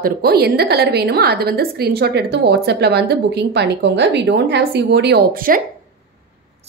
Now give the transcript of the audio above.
இருக்கும். எந்த கலர் வேணுமோ அது வந்து ஸ்க்ரீன்ஷாட் எடுத்து வாட்ஸ்அப்பில் வந்து புக்கிங் பண்ணிக்கோங்க. We don't have COD option.